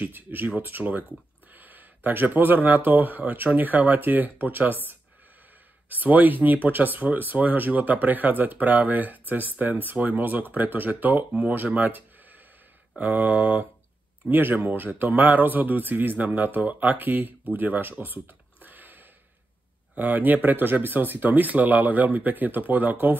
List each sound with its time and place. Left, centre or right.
0.0 s speech: right
13.0 s speech: right